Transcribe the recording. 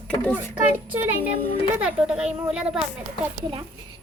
കടിച്ചൂല, അതിന്റെ മുള്ള് തട്ടോട്ട് കൈമൂല അത് പറഞ്ഞത് കടിച്ചില്ല.